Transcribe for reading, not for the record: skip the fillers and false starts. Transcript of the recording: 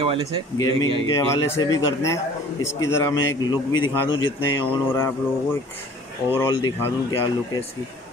हवाले से गेमिंग के हवाले से भी करते हैं। इसकी ज़रा मैं एक लुक भी दिखा दूँ, जितने ऑन हो रहा है आप लोगों को एक ओवरऑल दिखा दूँ क्या लुक है इसकी।